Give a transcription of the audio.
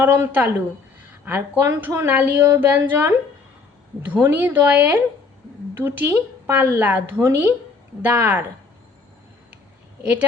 নরম তালু। আর কণ্ঠনালীয় ব্যঞ্জন ধ্বনিদ্বয়ের দুটি পাল্লা, ধ্বনি দ্বার। এটা।